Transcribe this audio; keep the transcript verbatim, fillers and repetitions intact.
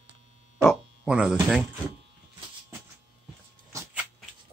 Oh, one other thing.